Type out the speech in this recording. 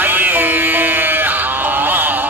也。